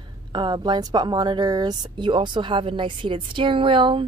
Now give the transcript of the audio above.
Blind spot monitors. You also have a nice heated steering wheel.